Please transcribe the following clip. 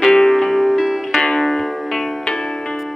(no speech)